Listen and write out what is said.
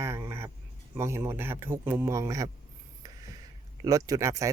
างนะครับ มองเห็นหมดนะครับ ทุกมุมมองนะครับ ลดจุดอับสาย